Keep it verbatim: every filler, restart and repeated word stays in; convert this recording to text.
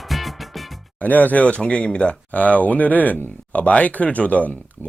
안녕하세요, 정갱입니다. 아, 오늘은 마이클 조던,